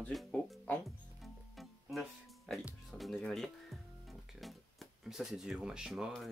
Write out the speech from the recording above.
Rendu au 11, 9 allié. Je suis rendu au 9e allié. Donc, mais ça c'est du Hiro Mashima.